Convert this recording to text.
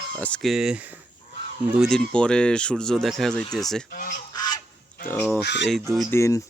আজকে 2 দিন পরে সূর্য দেখা যাইতেছে। তো এই 2 দিন।